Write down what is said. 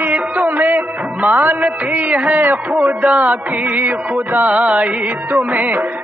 तुम्हें, मानती है खुदा की खुदाई तुम्हें।